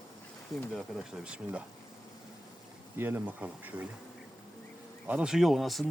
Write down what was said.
Şimdi arkadaşlar bismillah. Diyelim bakalım şöyle. Arası yoğun aslında.